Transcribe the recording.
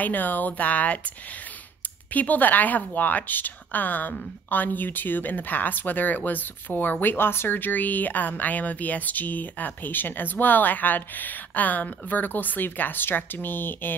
I know that people that I have watched on YouTube in the past, whether it was for weight loss surgery, I am a VSG patient as well. I had vertical sleeve gastrectomy in